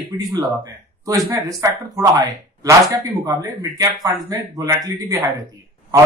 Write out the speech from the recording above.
Equities में लगाते हैं, तो इसमें रिस्क फैक्टर थोड़ा हाई है। लार्ज कैप के मुकाबले mid cap funds में वोलेटिलिटी भी हाई रहती है।